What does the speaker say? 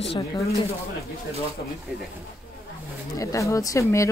টাকা। ওকে, এটা হচ্ছে।